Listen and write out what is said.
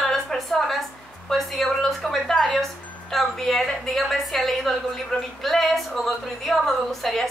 Para las personas, pues díganme en los comentarios. También díganme si han leído algún libro en inglés o en otro idioma. Me gustaría